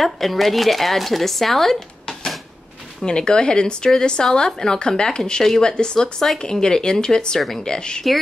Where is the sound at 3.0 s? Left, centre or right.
Left.